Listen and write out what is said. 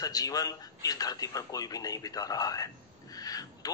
जीवन इस धरती पर कोई भी नहीं बिता रहा है।